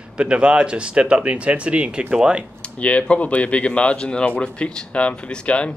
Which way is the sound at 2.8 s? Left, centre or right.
Left.